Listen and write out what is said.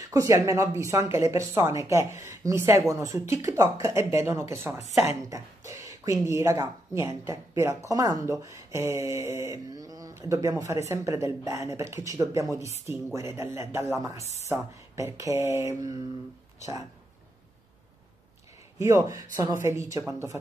Così almeno avviso anche le persone che mi seguono su TikTok e vedono che sono assente. Quindi, raga, niente, vi raccomando, dobbiamo fare sempre del bene perché ci dobbiamo distinguere dalla massa, perché cioè, io sono felice quando faccio